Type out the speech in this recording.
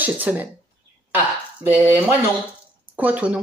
Cette semaine. Ah, ben moi non. Quoi, toi non?